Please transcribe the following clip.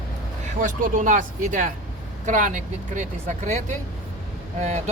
Ось тут у нас іде краник відкритий, закритий.